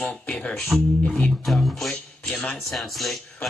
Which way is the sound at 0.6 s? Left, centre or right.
Centre.